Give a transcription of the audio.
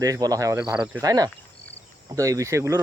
দেশ বলা হয় আমাদের ভারতে, তাই না? তো এই বিষয়গুলো।